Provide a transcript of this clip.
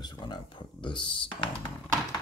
Just want to put this on.